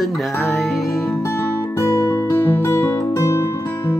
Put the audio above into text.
Night.